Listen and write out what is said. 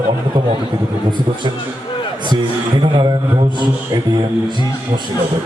অন্যতম অতিথি রূপে উপস্থিত হচ্ছেন Shri Dinanarayan Ghosh, ADM G, Murshidabad.